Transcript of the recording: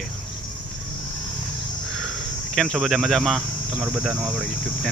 કેમ છો બધા, મજામાં? તમારું બધાનું આપણે યુટ્યુબ.